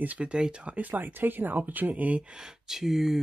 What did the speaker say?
For data. It's like taking that opportunity to